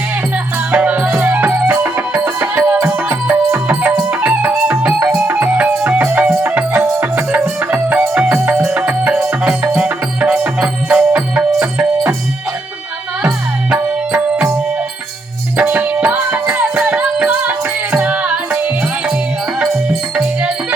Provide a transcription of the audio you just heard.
மாமா, நீ போன தடம் பார்த்து நானே.